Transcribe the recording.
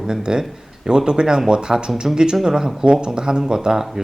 있는데 이것도 그냥 뭐 다 중중 기준으로 한 9억 정도 하는 거다. 이